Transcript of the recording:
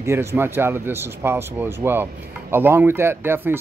Get as much out of this as possible as well. Along with that, definitely